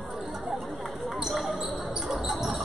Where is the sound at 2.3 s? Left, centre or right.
Centre.